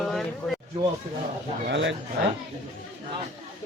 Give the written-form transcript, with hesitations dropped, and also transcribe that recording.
মালেক ভাই।